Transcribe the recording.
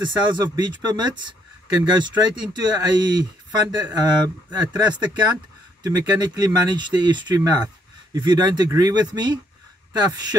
The sales of beach permits can go straight into a fund, a trust account to mechanically manage the estuary mouth. If you don't agree with me, tough shit.